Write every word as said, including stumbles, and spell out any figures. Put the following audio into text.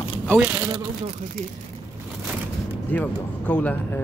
Oh ja, en we hebben ook nog dit. Die hebben we ook nog. Cola.